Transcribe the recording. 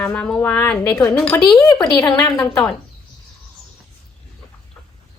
มาเมื่อวานได้ถ้วยหนึ่งพอดีพอดีทั้งน้ำทั้งตอน